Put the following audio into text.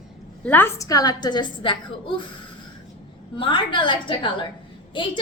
Last কালারটা just দেখো, উফ, মার্ডাল একটা কালার। এইটা।